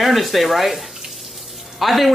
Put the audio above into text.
Awareness Day, right? I think.